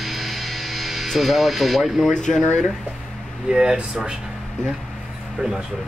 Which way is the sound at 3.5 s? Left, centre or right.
Centre.